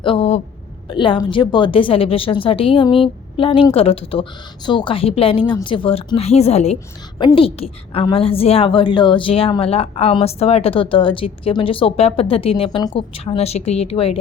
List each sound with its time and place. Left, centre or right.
0.0 s a woman's voice: left